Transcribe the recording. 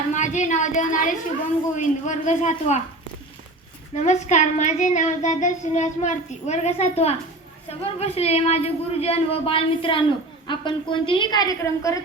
माझे नाव देवनाळे शुभम गोविंद, वर्ग सातवा. नमस्कार, माझे नाव जाधव श्रीनिवास मारुती, वर्ग सातवा. समोर बसलेले माझे गुरुजन व बालमित्रांनो, आपण कोणतेही कार्यक्रम करत.